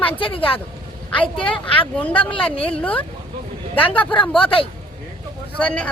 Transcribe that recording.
మంచిది కాదు. అయితే ఆ గుండంలో నీళ్లు గంగాపురం పోతాయి.